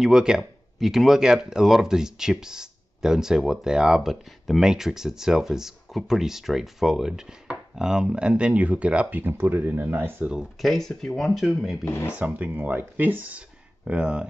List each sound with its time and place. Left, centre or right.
0.0 s speech: centre
9.2 s speech: right
10.6 s speech: centre
11.8 s speech: left
12.1 s speech: right